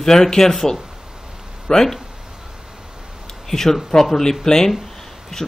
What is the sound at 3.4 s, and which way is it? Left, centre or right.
Speech, centre.